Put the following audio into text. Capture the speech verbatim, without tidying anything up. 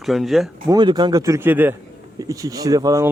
İlk önce. Bu muydu kanka Türkiye'de? İki kişide falan.